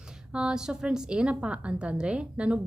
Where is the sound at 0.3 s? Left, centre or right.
Centre.